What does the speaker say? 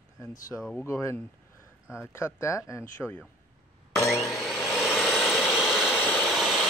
And so we'll go ahead and cut that and show you.